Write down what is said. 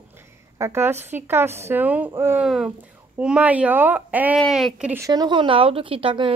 A classificação, o maior é Cristiano Ronaldo, que tá ganhando.